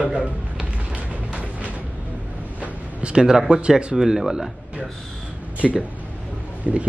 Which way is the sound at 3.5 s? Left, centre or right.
Right.